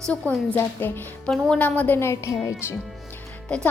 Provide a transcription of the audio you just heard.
सुकून जाते, पण उन्हामध्ये नाही ठेवायची. तर.